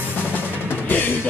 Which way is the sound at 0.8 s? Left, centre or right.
Left.